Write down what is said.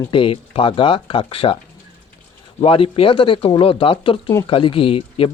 అంటే పగ, కక్ష. వారి పేదరికంలో దాతృత్వం కలిగి.